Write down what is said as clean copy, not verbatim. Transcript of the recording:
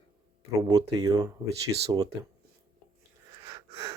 Пробувати його вичісувати.